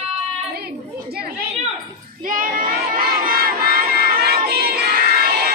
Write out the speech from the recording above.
Salute.